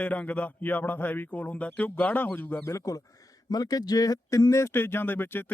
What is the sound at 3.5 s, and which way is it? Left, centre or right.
Speech, left.